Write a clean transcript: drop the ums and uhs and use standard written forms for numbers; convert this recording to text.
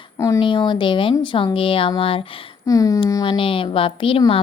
উনিও দেবেন, সঙ্গে আমার মানে বাপির মা।